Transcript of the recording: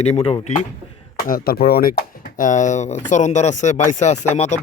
মোটামুটি। তারপরে অনেক চরণদার আছে, বাইসা আছে, মাতব।